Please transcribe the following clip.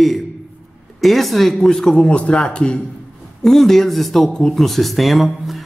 Esse recurso que eu vou mostrar aqui, um deles está oculto no sistema.